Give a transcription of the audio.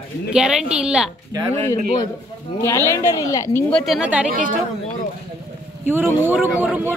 Guarantee ಇಲ್ಲ, 3 ಇರ್ಬೋದು, calendar ಇಲ್ಲ. ನಿಂಗೆ ಗೊತ್ತೇನೋ ತಾರೀಕು ಎಷ್ಟು? ಇವರು 3 3 3.